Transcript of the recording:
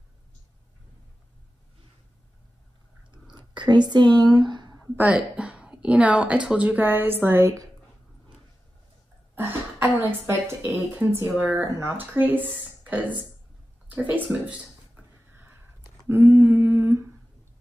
Creasing, but you know, I told you guys, like, I don't expect a concealer not to crease because your face moves.